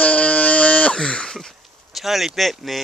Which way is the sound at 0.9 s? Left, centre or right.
Left.